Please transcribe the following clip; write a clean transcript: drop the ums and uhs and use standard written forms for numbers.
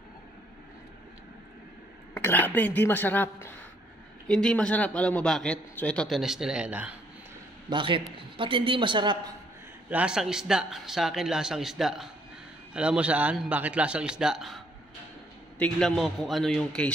Grabe, hindi masarap. Hindi masarap. Alam mo bakit? So ito, tinest nila Ella. Bakit? Pati hindi masarap. Lasang isda. Sa akin, lasang isda. Alam mo saan? Bakit lasang isda? Tignan mo kung ano yung case.